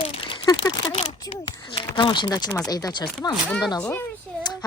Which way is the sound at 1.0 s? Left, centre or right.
Left.